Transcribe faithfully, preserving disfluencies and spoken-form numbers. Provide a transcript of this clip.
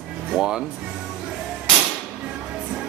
One.